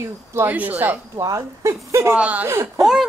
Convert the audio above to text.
You blog Usually. yourself. Blog? Vlog. Or